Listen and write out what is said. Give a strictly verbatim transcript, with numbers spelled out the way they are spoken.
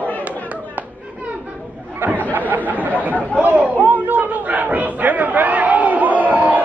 Oh, no, no. Get him, baby. Oh.